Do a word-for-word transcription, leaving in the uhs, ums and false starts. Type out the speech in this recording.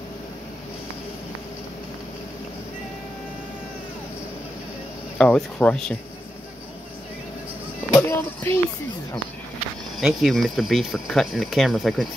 Oh, it's crushing. Look at all the pieces. Oh. Thank you, Mister Beast, for cutting the camera so I couldn't